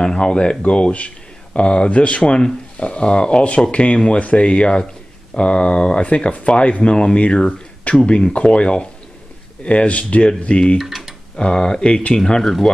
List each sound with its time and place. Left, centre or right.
0.0 s speech: centre
10.8 s tick-tock: centre
11.3 s speech: left